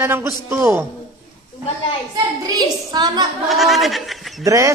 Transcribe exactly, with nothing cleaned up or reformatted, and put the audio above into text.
Anong gusto? Balay. Sir, Dris. Sana all. Dress?